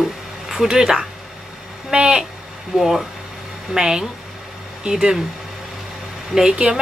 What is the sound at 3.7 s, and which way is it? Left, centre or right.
Speech, centre.